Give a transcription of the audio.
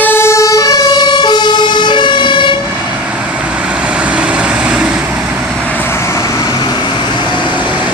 (no speech)